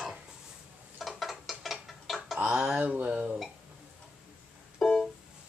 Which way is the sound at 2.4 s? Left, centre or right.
Right.